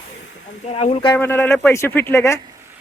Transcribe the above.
आमचा राहुल काय म्हणायला लागलाय, पैसे फिटले काय?